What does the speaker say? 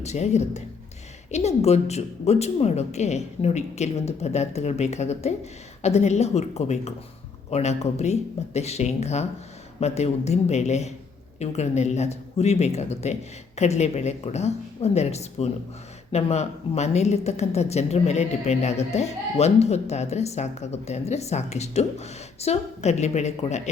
ರುಚಿಯಾಗಿರುತ್ತೆ. ಇನ್ನು ಗೊಜ್ಜು ಮಾಡೋಕ್ಕೆ ನೋಡಿ ಕೆಲವೊಂದು ಪದಾರ್ಥಗಳು ಬೇಕಾಗುತ್ತೆ. ಅದನ್ನೆಲ್ಲ ಹುರ್ಕೋಬೇಕು. ಒಣ ಕೊಬ್ಬರಿ ಮತ್ತು ಶೇಂಗಾ ಮತ್ತು ಉದ್ದಿನಬೇಳೆ ಇವುಗಳನ್ನೆಲ್ಲ ಹುರಿಬೇಕಾಗುತ್ತೆ. ಕಡಲೆಬೇಳೆ ಕೂಡ ಒಂದೆರಡು ಸ್ಪೂನು. ನಮ್ಮ ಮನೇಲಿರ್ತಕ್ಕಂಥ ಜನರ ಮೇಲೆ ಡಿಪೆಂಡ್ ಆಗುತ್ತೆ. ಒಂದು ಹೊತ್ತಾದರೆ ಸಾಕಾಗುತ್ತೆ ಅಂದರೆ ಸಾಕಿಷ್ಟು. ಸೊ ಕಡಲೆಬೇಳೆ ಕೂಡ.